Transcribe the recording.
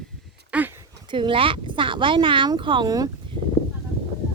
อ่ะ ถึงและสระว่ายน้ำของ